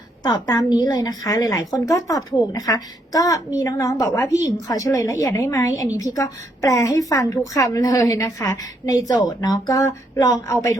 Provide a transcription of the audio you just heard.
ตอบตามนี้เลยนะคะ หลาย ๆ คนก็ตอบถูกนะคะ ก็มีน้องๆบอกว่าพี่หญิงขอเฉลยละเอียดได้ไหม อันนี้พี่ก็แปลให้ฟังทุกคำเลยนะคะ ในโจทย์เนาะก็ลองเอาไป